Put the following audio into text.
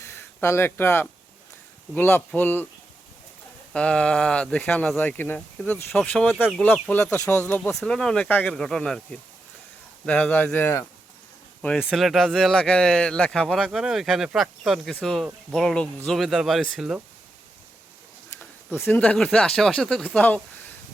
তাহলে একটা গোলাপ ফুল দেখে আনা যায় কিনা। কিন্তু সবসময় তার গোলাপ ফুল এত সহজলভ্য ছিল না, অনেক আগের ঘটনা আর কি। দেখা যায় যে ওই ছেলেটা যে এলাকায় লেখাপড়া করে ওইখানে প্রাক্তন কিছু বড় লোক জমিদার বাড়ি ছিল। তো চিন্তা করতে আশেপাশে তো কোথাও।